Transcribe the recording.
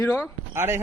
Hero. আর।